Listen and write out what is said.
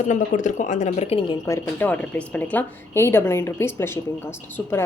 Number கொடுத்துருக்கோம். அந்த நம்பருக்கு நீங்கள் என்கொயரி பண்ணிட்டு ஆர்டர் ப்ளேஸ் பண்ணிக்கலாம். ₹899 plus shipping cost. சூப்பராக.